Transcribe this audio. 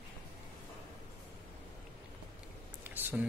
So.